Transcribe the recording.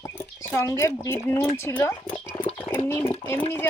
সঙ্গে বিট নুন ছিল। এমনি এমনি।